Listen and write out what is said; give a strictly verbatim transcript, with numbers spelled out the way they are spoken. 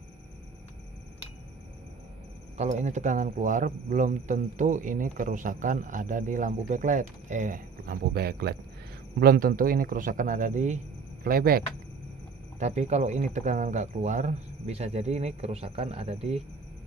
Kalau ini tegangan keluar, belum tentu ini kerusakan ada di lampu backlight. Eh, lampu backlight. Belum tentu ini kerusakan ada di flyback. Tapi kalau ini tegangan nggak keluar, bisa jadi ini kerusakan ada di